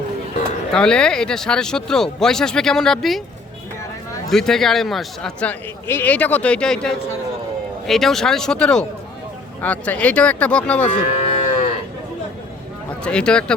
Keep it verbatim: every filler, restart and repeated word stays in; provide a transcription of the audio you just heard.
তাহলে এটা সাড়ে সতেরো। বয়স আসবে কেমন রাব্বি? দুই থেকে আড়াই মাস। আচ্ছা, এ- এই- এইটা কত? এইটা এইটা এইটাও সাড়ে সতেরো। আচ্ছা, এইটাও একটা বকনা বাছুর। আচ্ছা, এটাও একটা।